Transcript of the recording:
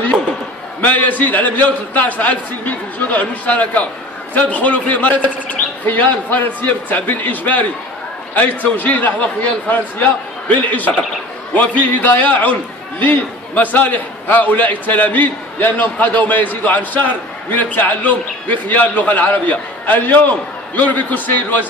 اليوم ما يزيد على 113 ألف تلميذ في الجذوع المشتركة تدخل في مرحلة خيار الفرنسية بالتعبير الإجباري، أي التوجيه نحو خيار الفرنسية بالإجبار، وفيه ضياع لمصالح هؤلاء التلاميذ لأنهم قضوا ما يزيد عن شهر من التعلم بخيار اللغة العربية. اليوم يربك السيد الوزير.